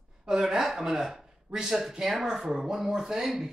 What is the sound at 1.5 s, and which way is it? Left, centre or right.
Speech, centre.